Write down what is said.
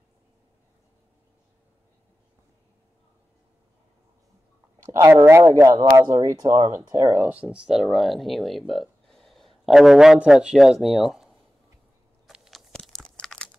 I'd have rather gotten Lazarito Armenteros instead of Ryan Healy, but I have a one-touch Yesniel.